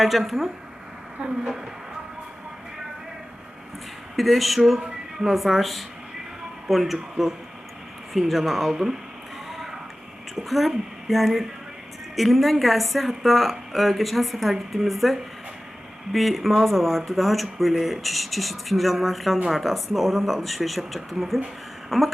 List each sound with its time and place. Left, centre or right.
0.0 s a woman's voice: centre
1.2 s speech: right
4.2 s a woman's voice: centre
10.3 s a woman's voice: centre
21.8 s a sound: centre